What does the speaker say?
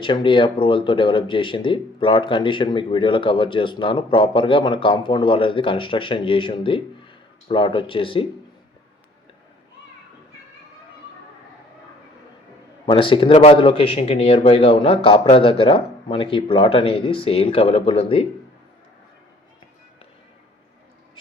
HMDA అప్రూవల్తో develop చేసింది. Plot condition మీకు వీడియోలో కవర్ చేస్తున్నాను. ప్రాపర్గా మన కాంపౌండ్ వాల్ అనేది కన్స్ట్రక్షన్ చేసి ఉంది. ప్లాట్ వచ్చేసి మన సికింద్రాబాద్ లొకేషన్కి నియర్ బైగా ఉన్న కాప్రా దగ్గర మనకి ఈ ప్లాట్ అనేది సేల్కి అవైలబుల్ ఉంది.